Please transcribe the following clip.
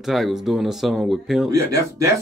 Tight was doing a song with Pimp. Yeah, that's.